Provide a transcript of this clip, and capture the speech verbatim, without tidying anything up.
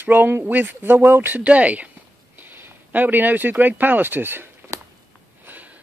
Wrong with the world today. Nobody knows who Greg Palast is.